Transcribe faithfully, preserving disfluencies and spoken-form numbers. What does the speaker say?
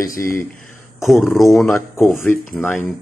Corona COVID negentien.